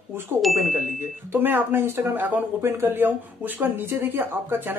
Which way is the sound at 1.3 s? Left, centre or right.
Right.